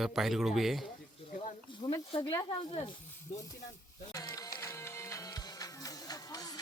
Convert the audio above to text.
पायलगड उभी आहे. सगळ्या.